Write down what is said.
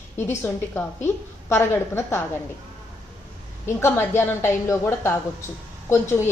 ఇది సొంటి కాఫీ పరగడుపున తాగండి. ఇంకా మధ్యాహ్నం టైంలో కూడా తాగొచ్చు. కొంచెం.